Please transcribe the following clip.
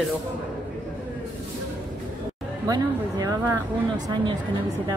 Bueno, pues llevaba unos años que no visitaba.